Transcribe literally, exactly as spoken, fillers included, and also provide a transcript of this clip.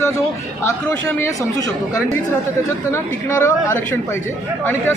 जो आक्रोश आहे मी हे समजू शकतो, कारण तीच राहतं त्याच्यात त्यांना टिकणारं आरक्षण पाहिजे आणि त्या.